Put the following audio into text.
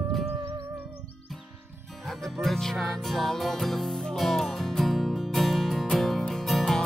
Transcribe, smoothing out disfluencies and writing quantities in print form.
And the bridge hands all over the floor.